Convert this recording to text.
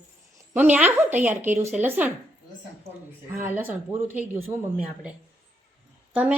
Mummy, આ શું તૈયાર કર્યું છે? લસણ? લસણ ફોડવું છે. હા, લસણ પૂરું થઈ ગયું છે હો મમ્મી. આપણે તમે.